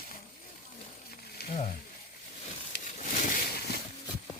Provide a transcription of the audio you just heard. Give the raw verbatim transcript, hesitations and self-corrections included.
เออ